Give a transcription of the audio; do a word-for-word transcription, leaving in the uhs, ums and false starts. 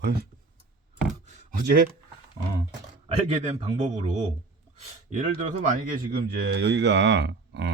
어제 어, 알게 된 방법으로 예를 들어서 만약에 지금 이제 여기가 어,